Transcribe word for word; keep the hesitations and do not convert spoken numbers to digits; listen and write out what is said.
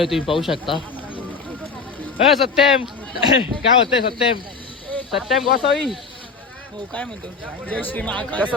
तुम्ही पाहू शकता. अ सत्यम, काय होतंय? सत्यम, सत्यम गोसावी. हो, काय म्हणतो? जय श्री महाकाल. कसं?